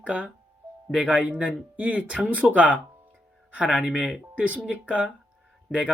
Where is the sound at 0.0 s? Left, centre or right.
Centre.